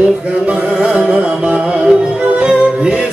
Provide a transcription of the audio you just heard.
Αμάν, αμάν.